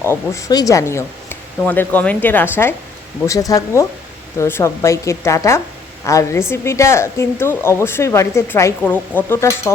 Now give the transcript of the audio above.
অবশ্যই জানিও। তোমাদের কমেন্টের আশায় বসে থাকবো। তো সবাইকে টাটা। আর রেসিপিটা কিন্তু অবশ্যই বাড়িতে ট্রাই করো, কতটা।